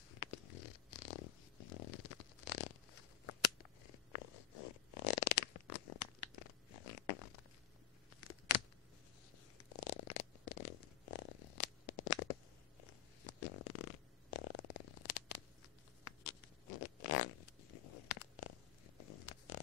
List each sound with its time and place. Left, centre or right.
0.1 s a sound: left
9.6 s zipper: left
12.8 s fart: left
16.0 s zipper: left